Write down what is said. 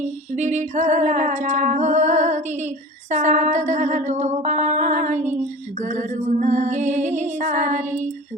विठ्ठलाच्या भक्ती सात घालतो पाणी, गरजून गेली सारी.